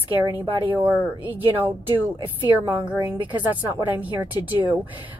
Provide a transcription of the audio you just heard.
Scare anybody or, you know, do fear mongering, because that's not what I'm here to do.